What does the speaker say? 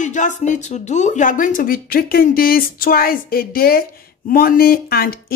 You just need to do, you are going to be drinking this twice a day, morning and